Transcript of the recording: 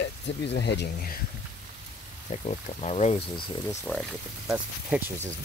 To do some hedging. Take a look at my roses here. This is where I get the best pictures, is